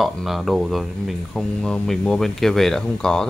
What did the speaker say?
Chọn đồ rồi, mình không, mình mua bên kia về đã không có.